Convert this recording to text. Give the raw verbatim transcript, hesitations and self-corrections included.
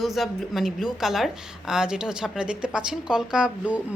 মানে blue colour, যেটা হচ্ছে আপনারা দেখতে পাচ্ছেন কলকা ব্লু।